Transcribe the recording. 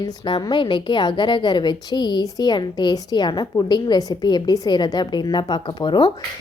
நம்ம இன்றைக்கி அகர் அகர் வச்சு ஈஸி அண்ட் டேஸ்டியான புட்டிங் ரெசிபி எப்படி செய்கிறது அப்படின்னு தான் பார்க்க போகிறோம்.